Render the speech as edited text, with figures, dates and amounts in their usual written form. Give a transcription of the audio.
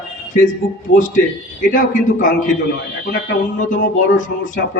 Facebook পোস্টে, এটাও কিন্তু কাঙ্ক্ষিত নয়। এখন একটা অন্যতম বড় সমস্যা।